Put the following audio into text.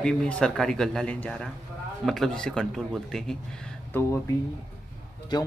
अभी मैं सरकारी गल्ला लेने जा रहा, मतलब जिसे कंट्रोल बोलते हैं। तो अभी।